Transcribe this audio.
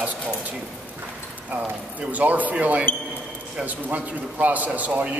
Basketball team. It was our feeling as we went through the process all year.